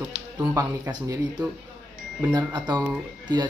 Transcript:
Tumpang nikah sendiri itu benar atau tidak.